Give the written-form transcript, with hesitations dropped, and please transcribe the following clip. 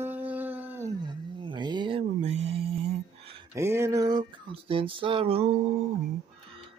I am a man of constant sorrow.